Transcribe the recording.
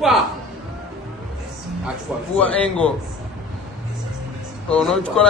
Achukua. Pua engo. Oh, unachukua.